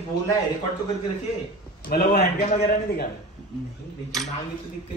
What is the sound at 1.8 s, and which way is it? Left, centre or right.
A man's voice, left.